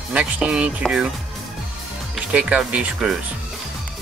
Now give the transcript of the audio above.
Next thing you need to do is take out these screws.